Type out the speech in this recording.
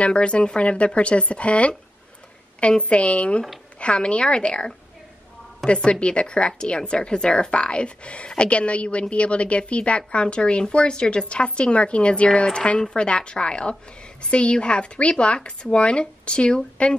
Numbers in front of the participant and saying, how many are there? This would be the correct answer because there are 5. Again, though, you wouldn't be able to give feedback, prompt, or reinforce. You're just testing, marking a 0, a 10 for that trial. So you have 3 blocks, 1, 2, and